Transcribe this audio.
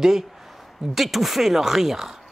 D'étouffer leur rire.